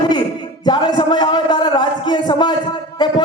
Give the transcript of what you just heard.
જ્યારે સમય આવે ત્યારે રાજકીય સમાજ એ.